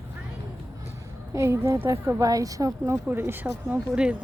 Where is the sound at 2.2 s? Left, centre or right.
Right.